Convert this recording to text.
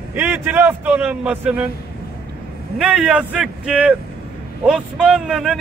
İtilaf donanmasının ne yazık ki Osmanlı'nın